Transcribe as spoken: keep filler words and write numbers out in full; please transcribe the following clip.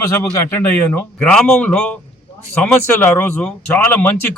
సభకు అటెండ్ అయ్యాను. గ్రామంలో సమస్యలు ఆ రోజు చాలా మంచి.